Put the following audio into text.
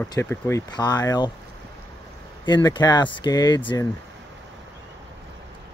Typically pile in the Cascades in.